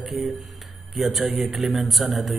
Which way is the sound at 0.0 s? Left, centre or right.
Centre.